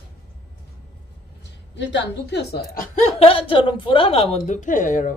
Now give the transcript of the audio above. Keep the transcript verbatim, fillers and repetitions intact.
일단 눕혔어요. 저는 불안하면 눕혀요, 여러분.